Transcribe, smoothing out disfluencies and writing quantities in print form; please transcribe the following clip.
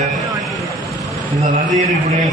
இந்த நந்திகிரி புலிகள்.